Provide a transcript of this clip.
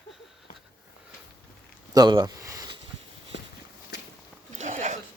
Dobra.